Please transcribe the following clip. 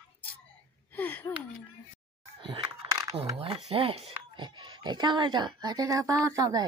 Oh, what's this? Hey, guys, I think I found something.